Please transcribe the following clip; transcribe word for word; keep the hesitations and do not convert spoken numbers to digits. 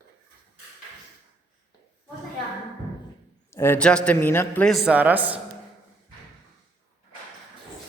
Можна я? Е, Just a minute, please, зараз.